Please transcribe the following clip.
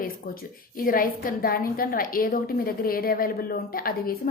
వేసుకోవచ్చు. ఇది రైస్ కానీ ధాన్యం కానీ ఏదో ఒకటి మీ దగ్గర ఏది అవైలబుల్లో ఉంటే అది వేసి.